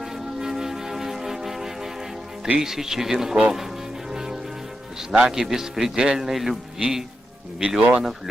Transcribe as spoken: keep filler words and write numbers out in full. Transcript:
Тысячи венков, знаки беспредельной любви миллионов.